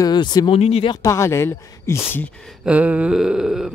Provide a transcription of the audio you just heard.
C'est mon univers parallèle ici.